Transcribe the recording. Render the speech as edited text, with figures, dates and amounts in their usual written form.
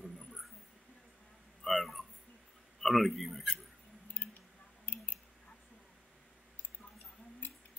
Number. I don't know. I'm not a game expert.